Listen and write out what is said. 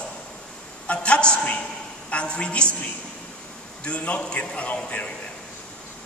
A touch screen and 3D screen do not get along very well.